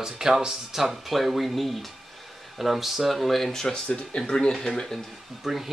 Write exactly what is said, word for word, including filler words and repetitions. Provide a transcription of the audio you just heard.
Carlos is the type of player we need, and I'm certainly interested in bringing him in, bringing.